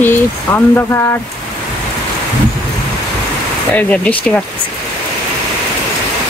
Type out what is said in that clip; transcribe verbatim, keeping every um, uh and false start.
অন্ধকার, এই যে বৃষ্টি বাড়ছে।